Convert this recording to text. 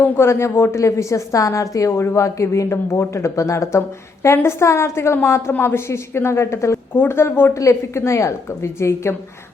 കുറഞ്ഞ വോട്ട് ലഭിച്ച സ്ഥാനാർത്ഥിയെ ഒഴിവാക്കി വീണ്ടും വോട്ടെടുപ്പ് നടത്തും. രണ്ട് സ്ഥാനാർത്ഥികൾ മാത്രം അവശേഷിക്കുന്ന ഘട്ടത്തിൽ കൂടുതൽ വോട്ട് ലഭിക്കുന്നയാൾക്ക് വിജയിക്കും.